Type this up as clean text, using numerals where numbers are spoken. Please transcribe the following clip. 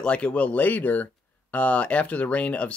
Like it will later, after the reign of